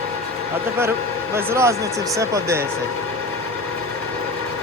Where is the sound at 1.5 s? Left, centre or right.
Centre.